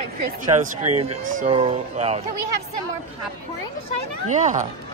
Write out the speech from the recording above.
Shiloh screamed so loud. Can we have some more popcorn, Shiloh? Yeah.